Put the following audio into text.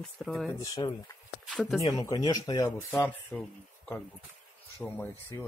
Это дешевле. Кто-то Не, ну конечно, я бы сам все, как бы, что в моих силах.